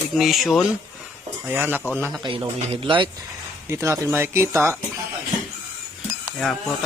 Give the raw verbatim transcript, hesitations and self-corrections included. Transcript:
Ignition. Ayan, naka-on na, nakailaw na yung headlight. Dito natin makikita. Ayan, punta.